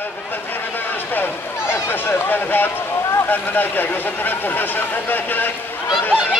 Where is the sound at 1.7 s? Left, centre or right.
Left.